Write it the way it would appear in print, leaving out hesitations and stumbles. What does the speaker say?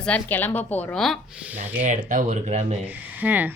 பஜார் கிளம்ப போகிறோம். நகையை எடுத்தால் 1 கிராமு.